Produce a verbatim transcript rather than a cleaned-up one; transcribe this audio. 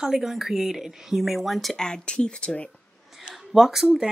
Polygon created, you may want to add teeth to it. Voxel.